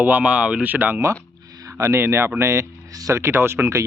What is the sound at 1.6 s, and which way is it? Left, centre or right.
Speech, right.